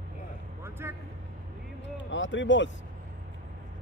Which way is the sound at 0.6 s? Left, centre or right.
Centre.